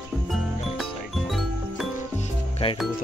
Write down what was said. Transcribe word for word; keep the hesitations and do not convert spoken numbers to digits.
गाइडहरू।